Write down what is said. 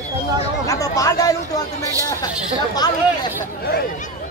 நம்ம பால் டாயில் ஊத்து வளர்த்துமேங்க. பால் ஊத்து.